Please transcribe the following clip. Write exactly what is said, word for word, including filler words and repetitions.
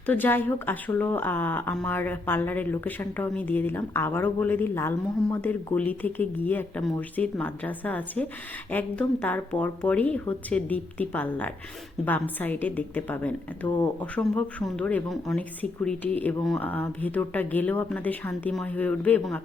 তো যাই হোক, আসলে আমার পার্লারের লোকেশানটাও আমি দিয়ে দিলাম। আবারও বলে দিই, লাল মোহাম্মদের গলি থেকে গিয়ে একটা মসজিদ মাদ্রাসা আছে, একদম তার পরপরই হচ্ছে দীপ্তি পার্লার, বাম সাইডে দেখতে পাবেন। তো অসম্ভব সুন্দর এবং অনেক সিকিউরিটি এবং ভেতরটা গেলেও আপনাদের শান্তিময় হয়ে উঠবে এবং।